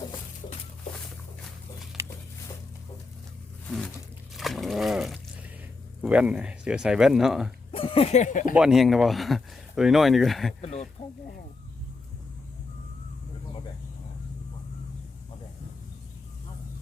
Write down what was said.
แว่นเสือใส่แว่นเนาะ บอนแหงนะบ่ ตัวน้อยนี่ก็ กระโดด มาแบ่ง มาแบ่ง